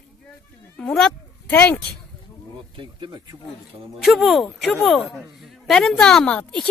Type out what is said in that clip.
Murat Tenk. Murat Tenk deme, Kübo'ydu tanımaz. Kübu, Kübu. Benim damat. İki.